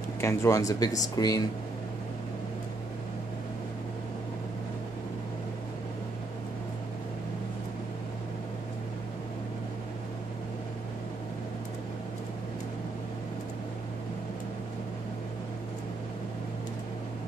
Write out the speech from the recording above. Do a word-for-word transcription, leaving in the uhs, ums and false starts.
You can draw on the big screen.